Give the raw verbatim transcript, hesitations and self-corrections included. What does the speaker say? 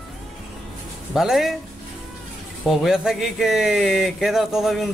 ¿Vale? Pues voy a seguir que queda todavía un